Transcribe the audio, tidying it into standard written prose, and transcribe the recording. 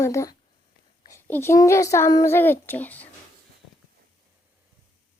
İkinci hesabımıza geçeceğiz.